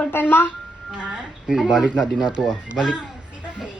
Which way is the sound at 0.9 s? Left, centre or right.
Right.